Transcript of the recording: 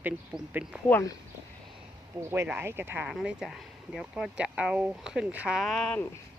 เป็นปุ่มเป็นพวง ปลูกไว้หลายกระถางเลยจ้ะ เดี๋ยวก็จะเอาขึ้นค้าง